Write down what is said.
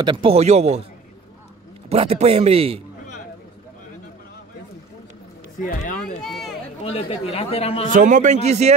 Te empujo yo, vos. Apúrate, pues, hombre. Sí, allá donde te tiraste era más. Somos 27.